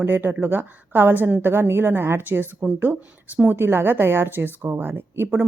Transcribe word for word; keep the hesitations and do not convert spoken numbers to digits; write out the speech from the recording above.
ఉండేటట్లుగా కావాల్సినంతగా నీళ్ళను యాడ్ చేసుకుంటూ స్మూతీ లాగా తయారు చేసుకోవాలి. ఇప్పుడు.